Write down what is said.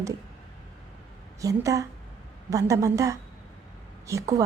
ఎంత? 100 మందా? ఎక్కువ?